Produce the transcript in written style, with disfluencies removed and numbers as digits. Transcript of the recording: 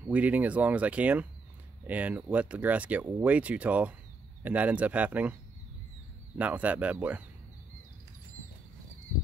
Weed eating as long as I can and let the grass get way too tall, and that ends up happening. Not with that bad boy.